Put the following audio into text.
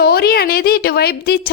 Story అనేది ఇటువైపుది.